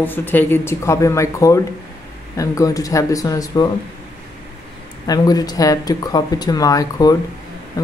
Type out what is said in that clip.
Also take it to copy my code. I'm going to tap this one as well. I'm going to tap to copy to my code. I'm